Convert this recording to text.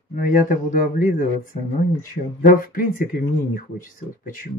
Но я-то буду облизываться, но ничего. Да, в принципе, мне не хочется. Вот почему.